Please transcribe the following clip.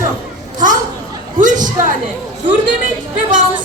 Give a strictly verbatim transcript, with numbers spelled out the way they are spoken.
Halk bu işgale dur demek ve bağımsız.